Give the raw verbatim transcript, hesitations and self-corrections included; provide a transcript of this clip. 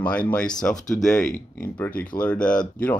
Remind myself today in particular that you don't